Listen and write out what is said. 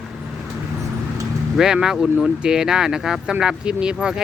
แวะมาอุดหนุนเจได้นะครับสำหรับคลิปนี้พอแค่